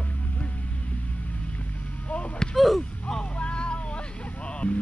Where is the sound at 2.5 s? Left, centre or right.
Centre.